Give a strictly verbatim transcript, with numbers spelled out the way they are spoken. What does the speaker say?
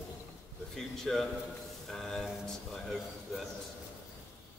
The future, and I hope that.